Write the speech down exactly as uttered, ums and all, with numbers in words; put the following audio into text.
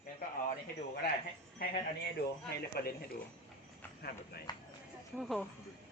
งั้นก็เอาอันนี้ให้ดูก็ได้ ให้ให้ให้อันนี้ให้ดู ให้ reference ให้ดูภาพแบบไหน โอ้โห